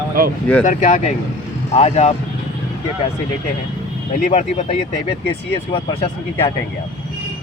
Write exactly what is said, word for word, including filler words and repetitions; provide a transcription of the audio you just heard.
Yes. Sir, क्या कहेंगे, आज आप के प्यासे लेटे हैं, पहली बार तो ये बताइए तबीयत कैसी है, इसके बाद प्रशासन की क्या कहेंगे आप?